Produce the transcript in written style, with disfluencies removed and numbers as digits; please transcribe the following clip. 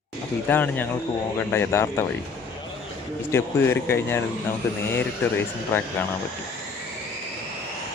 അപ്പോൾ ഇതാണ് ഞങ്ങൾക്ക് പോകേണ്ട യഥാർത്ഥ വഴി. ഈ സ്റ്റെപ്പ് കയറി കഴിഞ്ഞാൽ നമുക്ക് നേരിട്ട് റേസിംഗ് ട്രാക്ക് കാണാൻ പറ്റും.